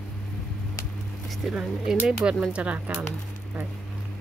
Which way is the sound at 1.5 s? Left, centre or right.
Centre.